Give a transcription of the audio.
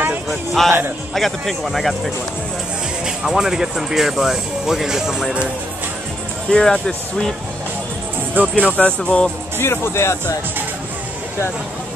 I got the pink one. I got the pink one. I wanted to get some beer, but we're gonna get some later. Here at this sweet Filipino festival. Beautiful day outside. Just.